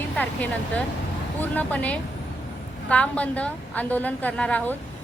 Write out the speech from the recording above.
3 तारखेनंतर पूर्णपणे काम बंद आंदोलन करणार आहोत.